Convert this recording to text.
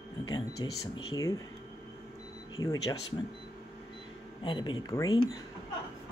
I'm going to do some hue adjustment. Add a bit of green.